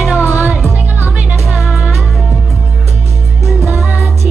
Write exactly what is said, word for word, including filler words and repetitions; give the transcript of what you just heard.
นอนช่วยกันร้องหน่อยนะคะ เวลาที่